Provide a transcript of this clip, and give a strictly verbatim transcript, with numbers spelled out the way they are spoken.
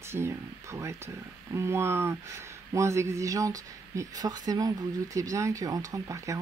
Pour être moins, moins exigeante, mais forcément vous vous doutez bien qu'en trente par quarante,